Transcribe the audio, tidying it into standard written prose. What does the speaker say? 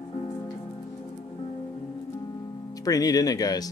It's pretty neat, isn't it, guys?